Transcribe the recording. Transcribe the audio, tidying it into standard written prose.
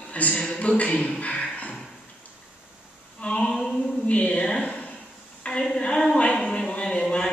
That's how the book came about. Oh, yeah. I don't like money.